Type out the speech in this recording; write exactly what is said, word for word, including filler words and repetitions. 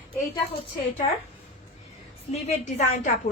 এইটা হচ্ছে এটার স্লিভের ডিজাইনটা।